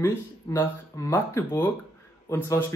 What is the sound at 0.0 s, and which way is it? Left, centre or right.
Speech, centre.